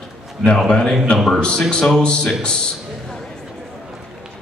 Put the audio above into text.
Now batting number 606.